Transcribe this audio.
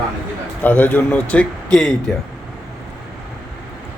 তাদের জন্য হচ্ছে কেইটা।